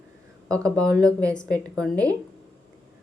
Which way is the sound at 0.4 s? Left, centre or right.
Centre.